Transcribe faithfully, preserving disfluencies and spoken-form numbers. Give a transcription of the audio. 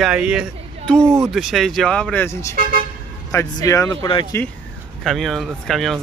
E aí, tudo cheio de obra, e a gente tá desviando por aqui. Caminhão, os caminhões.